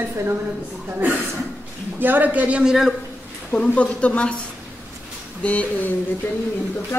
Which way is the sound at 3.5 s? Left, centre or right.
Left.